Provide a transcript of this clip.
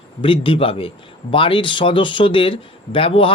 বৃদ্ধি পাবে। বাড়ির সদস্যদের ব্যবহার।